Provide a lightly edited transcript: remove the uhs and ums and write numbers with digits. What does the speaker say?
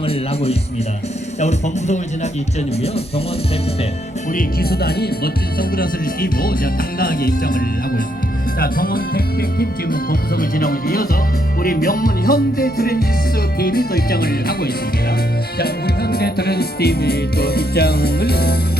하고 있습니다. 자, 우리 본부석을 지나기 직전이고요. 동원 택배 우리 기수단이 멋진 선글라스를 끼고 자, 당당하게 입장을 하고 있습니다. 자, 동원 택배팀 지금 본부석을 지나고 있습니다. 이어서 우리 명문 현대 트랜지스 팀이 또 입장을 하고 있습니다. 자, 우리 현대 트랜지스 팀이 또 입장을.